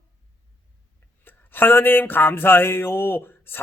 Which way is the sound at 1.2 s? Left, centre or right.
Left.